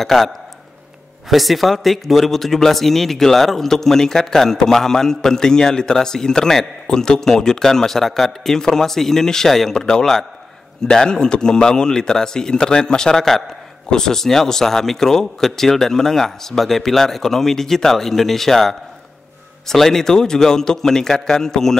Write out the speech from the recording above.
Masyarakat. Festival TIK 2017 ini digelar untuk meningkatkan pemahaman pentingnya literasi internet untuk mewujudkan masyarakat informasi Indonesia yang berdaulat dan untuk membangun literasi internet masyarakat, khususnya usaha mikro, kecil, dan menengah sebagai pilar ekonomi digital Indonesia. Selain itu, juga untuk meningkatkan penggunaan